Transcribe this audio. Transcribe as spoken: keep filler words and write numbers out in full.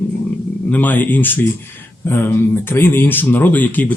Немає іншої ем, країни, іншого народу, який би.